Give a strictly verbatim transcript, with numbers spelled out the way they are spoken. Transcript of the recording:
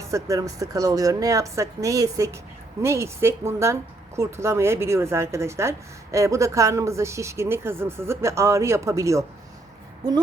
Bağırsaklarımız tıkalı oluyor. Ne yapsak, ne yesek, ne içsek bundan kurtulamayabiliyoruz arkadaşlar. E, bu da karnımızda şişkinlik, hazımsızlık ve ağrı yapabiliyor. Bunu